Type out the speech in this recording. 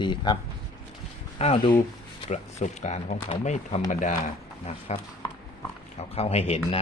ครับ อ้าวดูประสบการณ์ของเขาไม่ธรรมดานะครับ เอาเข้าให้เห็นนะ